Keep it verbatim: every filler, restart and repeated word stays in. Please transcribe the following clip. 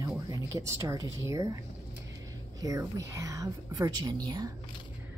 Now we're going to get started here. Here we have Virginia.